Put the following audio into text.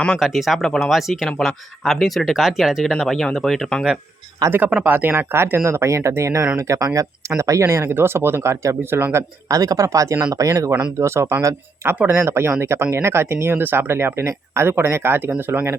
ஆமாம் கார்த்தி சாப்பிட போகலாம் வா, சீக்கிரம் போகலாம் அப்படின்னு சொல்லிட்டு கார்த்தி அழைச்சிக்கிட்டு அந்த பையன் வந்து போயிட்டு இருப்பாங்க. அதுக்கப்புறம் பார்த்தீங்கன்னா கார்த்தி வந்து அந்த பையன்ட்ட வந்து என்ன வேணும்னு கேட்பாங்க. அந்த பையனை எனக்கு தோசை போதும் கார்த்தி அப்படின்னு சொல்லுவாங்க. அதுக்கப்புறம் பார்த்தீங்கன்னா அந்த பையனுக்கு கொண்டாந்து தோசை வைப்பாங்க. அப்போ உடனே அந்த பையன் வந்து கேட்பாங்க, என்ன கார்த்தி நீ வந்து சாப்பிடலையா அப்படின்னு. அதுக்கு உடனே கார்த்திக் வந்து சொல்லுவாங்க, எனக்கு